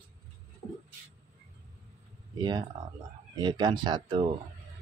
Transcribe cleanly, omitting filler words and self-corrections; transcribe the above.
Ya Allah, ya kan, satu.